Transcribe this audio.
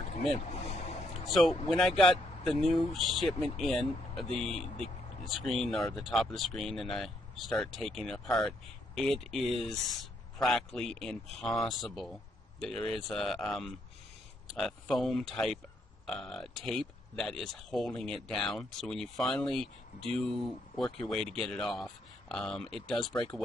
Come in. So when I got the new shipment in, the screen or the top of the screen, and I start taking it apart, it is practically impossible. There is a foam type tape that is holding it down. So when you finally do work your way to get it off, it does break away.